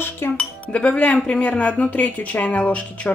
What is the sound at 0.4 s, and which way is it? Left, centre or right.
A woman's voice, left.